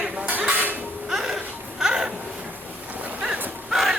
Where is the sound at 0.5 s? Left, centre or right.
Right.